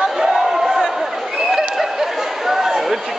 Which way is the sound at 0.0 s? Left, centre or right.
Centre.